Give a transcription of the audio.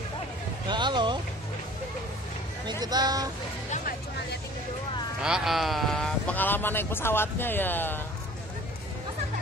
Nah, halo. Ini kita nggak cuma lihat ini doang. Pengalaman naik pesawatnya ya.